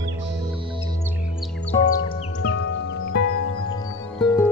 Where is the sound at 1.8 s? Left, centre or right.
Left.